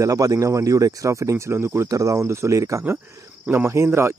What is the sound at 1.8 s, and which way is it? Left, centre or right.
Speech, right.